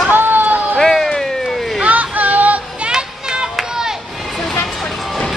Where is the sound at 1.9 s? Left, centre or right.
Right.